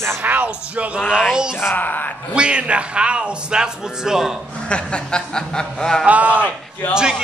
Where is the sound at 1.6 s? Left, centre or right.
Left.